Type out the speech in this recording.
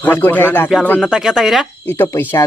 5 લાખ રૂપિયા આલવા નતા કહેતા હીરા. એ તો પૈસા.